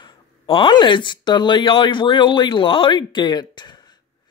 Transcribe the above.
Honestly, I really like it.